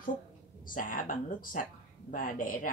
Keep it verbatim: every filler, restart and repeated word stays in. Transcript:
Phút, xả bằng nước sạch và để ráo.